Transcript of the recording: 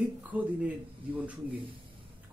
দীর্ঘদিনের জীবন সঙ্গিনী।